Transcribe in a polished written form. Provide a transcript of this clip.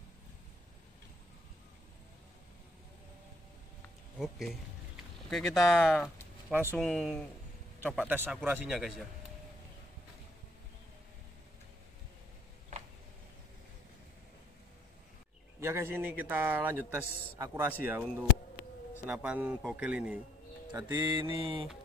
Oke, kita langsung coba tes akurasinya guys ya. Ya guys, ini kita lanjut tes akurasi ya untuk senapan bogel ini. Jadi ini